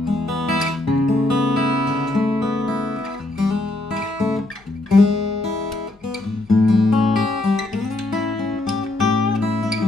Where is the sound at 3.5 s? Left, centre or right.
Left.